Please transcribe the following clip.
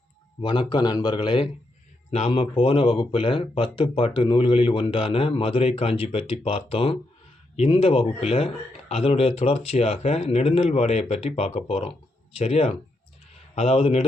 வணக்கம் நண்பர்களே. நாம் போன வகுப்பில் 10 பாட்டு நூல்களில் ஒன்றான மதுரை காஞ்சி பற்றி பார்த்தோம். இந்த வகுப்பில் அதனுடைய தொடர்ச்சியாக நெடுநல்வாடையை பற்றி பார்க்க போகிறோம். சரியா? அதாவது.